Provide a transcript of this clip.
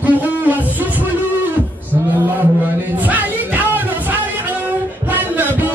والسفل. Sallallahu alayhi. فالكون فرع والنبي.